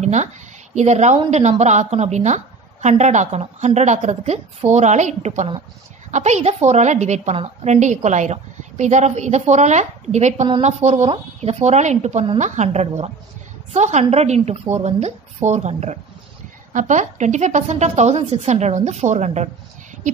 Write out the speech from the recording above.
அப்படின்னா இதை round number ஆக்கணும் அப்படின்னா 100 ஆக்கணும். 100 ஆக்கிறதுக்கு 4ஆல் இன்ட்டு பண்ணணும். அப்போ இதை 4ஆல் டிவைட் பண்ணணும், ரெண்டு ஈக்குவல் ஆயிரும். இப்போ இதை 4ஆல் டிவைட் பண்ணணும்னா 4 வரும், இதை 4ஆல் இன்ட்டு பண்ணணும்னா 100 வரும். ஸோ 100 இன்ட்டு 4 வந்து 400. அப்போ 25% ஆஃப் 1600 வந்து 400.